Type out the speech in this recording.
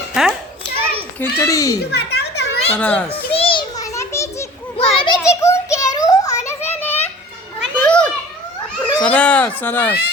હે, ખીચડી. સરસ. મને બી ચીકુ, કેરું અને છે ને ફ્રૂટ. સરસ સરસ.